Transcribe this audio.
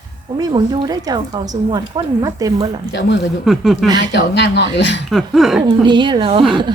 บ่มีหม่องอยู่ได้เจ้าเขาสุงวดคนมาเต็มหมดล่ะ เจ้ามือก็อยู่ มาเจ้างานงอกอยู่แล้ว พรุ่งนี้แล้ว